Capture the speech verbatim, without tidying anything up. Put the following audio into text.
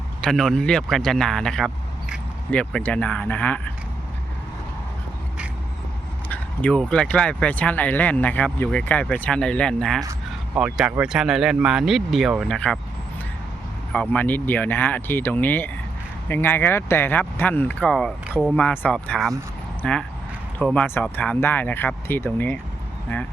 ถนนเลียบกาญจนานะครับ เลียบกาญจนานะฮะ อยู่ใกล้ๆแฟชั่นไอแลนด์นะครับ อยู่ใกล้ๆแฟชั่นไอแลนด์นะฮะ ออกจากแฟชั่นไอแลนด์มานิดเดียวนะครับ ออกมานิดเดียวนะฮะที่ตรงนี้ ยังไงก็แล้วแต่ครับท่านก็โทรมาสอบถามนะฮะโทรมาสอบถามได้นะครับที่ตรงนี้นะฮะ